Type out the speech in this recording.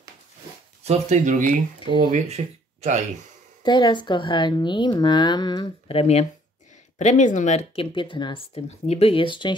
Co w tej drugiej połowie się czai? Teraz, kochani, mam premię. Premię z numerkiem 15. Niby jest.